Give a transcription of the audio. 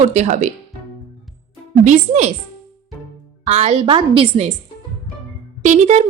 করতে হবে। Business? আলবাত business. টেনিদার।